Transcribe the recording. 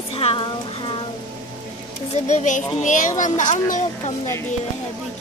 Hao Hao. Ze beweegt meer dan de andere panda die we hebben.